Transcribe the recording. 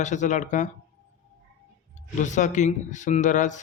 महाराष्ट्राचा लाडका डोसा किंग सुंदरराज.